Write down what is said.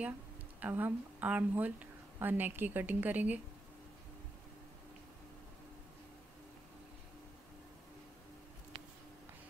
अब हम arm hole और नेक की कटिंग करेंगे।